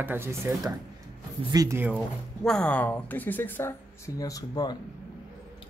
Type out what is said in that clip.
Partagez cette vidéo. Waouh, qu'est-ce que c'est que ça? Seigneur Football.